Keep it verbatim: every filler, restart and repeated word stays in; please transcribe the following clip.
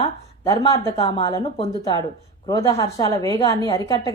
ధర్మార్థకామాలను పొందుతాడు. క్రోధహర్షాల వేగాన్ని అరికట్ట.